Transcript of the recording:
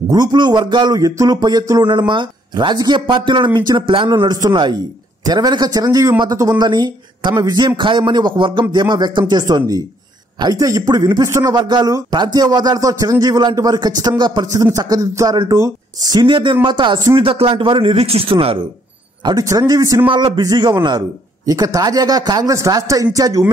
గ్రూపులు, వర్గాలు, ఎత్తులు పై ఎత్తులు నడుమ రాజకీయ పార్టీలను మించిన ప్లాన్లు నడుస్తున్నాయి. తెర వెనుక చిరంజీవి మద్దతు ఉందని, తమ విజయం ఖాయమని ఒక వర్గం ధీమా వ్యక్తం చేస్తోంది. అయితే ఇప్పుడు వినిపిస్తున్న వర్గాలు ప్రాంతీయవాదాలతో చిరంజీవి లాంటి వారు ఖచ్చితంగా పరిస్థితిని చక్కదిద్దుతారంటూ సీనియర్ నిర్మాత అశ్విని దత్ లాంటి వారు నిరీక్షిస్తున్నారు. అటు చిరంజీవి సినిమాల్లో బిజీగా ఉన్నారు. ఇక తాజాగా కాంగ్రెస్ రాష్ట్ర ఇన్ఛార్జ్.